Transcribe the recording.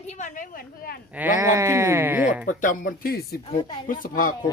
ที่มันไม่เหมือนเพื่อน รางวัลที่ 1 งวดประจำวันที่ 16 พฤษภาคม